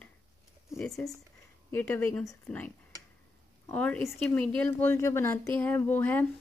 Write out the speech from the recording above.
This is greater wing of sphenoid. और इसकी medial wall जो बनाती है वो है।